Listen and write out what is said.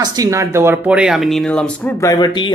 5টি নাট দেওয়ার পরে আমি নিয়ে নিলাম স্ক্রু ড্রাইভারটি।